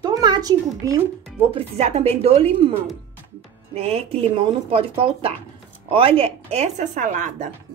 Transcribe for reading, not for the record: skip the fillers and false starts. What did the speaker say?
Tomate em cubinho, vou precisar também do limão, né? Que limão não pode faltar. Olha essa salada.